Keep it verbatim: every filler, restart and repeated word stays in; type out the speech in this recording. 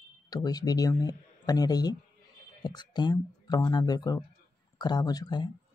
तो इस वीडियो में बने रहिए। देख सकते हैं परवाना बिल्कुल ख़राब हो चुका है।